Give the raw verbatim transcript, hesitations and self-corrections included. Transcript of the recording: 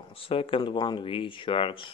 Second one we charge.